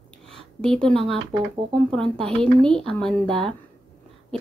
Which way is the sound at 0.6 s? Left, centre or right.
Centre.